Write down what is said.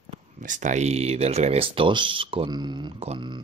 Está ahí del revés 2 con